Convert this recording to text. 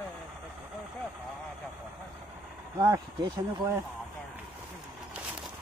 那是借钱的过呀。